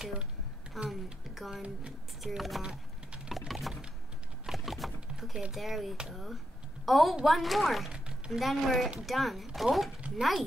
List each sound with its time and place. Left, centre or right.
0.0 s speech: centre
0.8 s a sound: centre
1.6 s speech: right
2.2 s speech: centre
3.3 s a sound: centre
5.5 s speech: centre